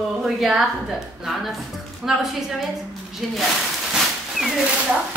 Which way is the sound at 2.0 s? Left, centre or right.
Centre.